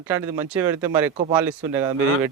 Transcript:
అట్లాంటిది మంచిగా పెడితే మరి ఎక్కువ పాలు ఇస్తుండే కదా మీరు.